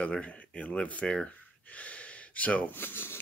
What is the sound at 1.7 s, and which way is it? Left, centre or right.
Gasp, left.